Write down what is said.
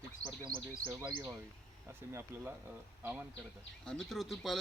स्पर्धेमध्ये सहभागी व्हावे असे मी आपल्याला आवाहन करत आहे. मित्र, तुम्ही पाहिलं.